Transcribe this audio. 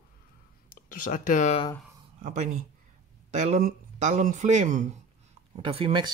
Terus ada apa ini? Talon Flame. Ada VMAX.